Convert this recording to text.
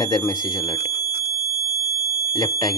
Another message alert. Left.